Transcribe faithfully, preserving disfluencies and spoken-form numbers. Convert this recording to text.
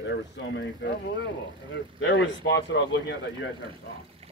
There were so many fish. Unbelievable. There was spots that I was looking at that you guys never saw.